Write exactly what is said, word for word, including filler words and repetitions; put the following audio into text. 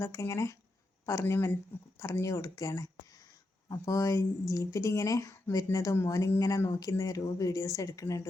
അതൊക്കെ ഇങ്ങനെ പറഞ്ഞ് പറഞ്ഞു കൊടുക്കുകയാണ്. അപ്പോൾ ജീപ്പിലിങ്ങനെ വരുന്നതും മോനിങ്ങനെ നോക്കി ഓരോ വീഡിയോസ് എടുക്കുന്നുണ്ട്.